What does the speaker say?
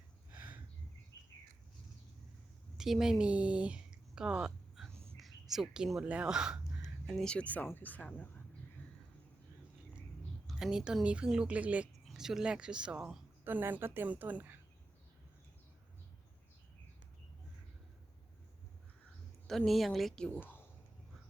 ที่ไม่มีก็ สุกกินหมดแล้ว อันนี้ชุด2ชุด3แล้วค่ะ อันนี้ต้นนี้เพิ่งลูกเล็กๆ ชุดแรกชุด2ต้นนั้นก็เต็มต้นค่ะ ต้นนี้ยังเล็กอยู่